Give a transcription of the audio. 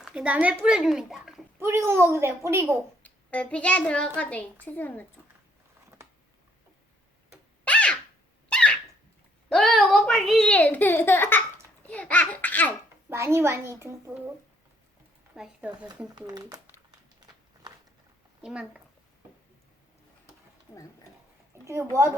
그 다음에 뿌려줍니다. 뿌리고 먹으세요. 뿌리고. 왜 피자에 들어가도 이 치즈 넣죠. 딱! 딱! 너를 먹방이. 많이 많이 듬뿍. 맛있어서 듬뿍. 이만큼. 이만큼. 이쪽에 모아도.